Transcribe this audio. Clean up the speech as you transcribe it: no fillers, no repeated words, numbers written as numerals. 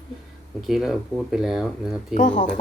เมื่อกี้เราพูดไปแล้วนะครับที ก็ขอ